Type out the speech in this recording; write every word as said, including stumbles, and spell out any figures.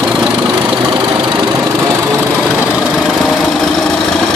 (no speech)